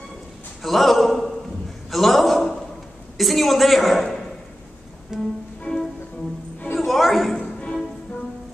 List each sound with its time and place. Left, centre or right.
0.6 s a man's voice: centre
5.1 s music: centre
5.7 s music: left
6.8 s a sound: centre
7.5 s music: centre